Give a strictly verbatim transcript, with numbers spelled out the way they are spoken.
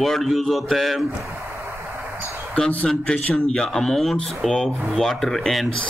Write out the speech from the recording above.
Word use होता है concentration या amounts of water and.